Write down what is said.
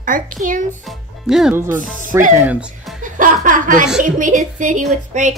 Art cans? Yeah, those are spray cans. They made a city with spray.